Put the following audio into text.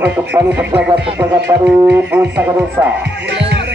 Kembali penjagaan dari Pusaka Desa.